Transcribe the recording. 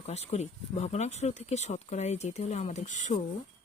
প্রকাশ করি। ভগ্নাংশ থেকে শতকরায় যেতে হলে আমাদের।